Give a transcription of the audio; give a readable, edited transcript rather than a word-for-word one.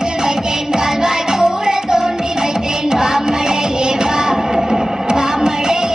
வைத்தேன், கால்வாய் கூட தோண்டி வைத்தேன். வா மழையே வா, வா மழையே.